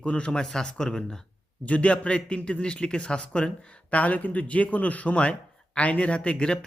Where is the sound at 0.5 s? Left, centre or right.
Centre.